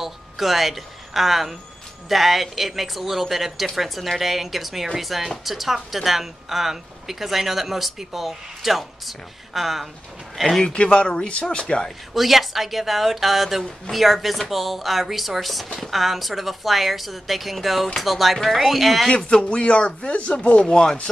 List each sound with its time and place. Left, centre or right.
0.0 s a woman's voice: centre
10.6 s speech: left
11.4 s speech: centre
12.1 s a woman's voice: centre
19.1 s speech: left
20.7 s speech: centre